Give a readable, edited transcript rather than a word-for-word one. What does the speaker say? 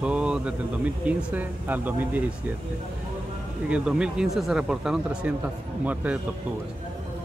Desde el 2015 al 2017. En el 2015 se reportaron 300 muertes de tortugas.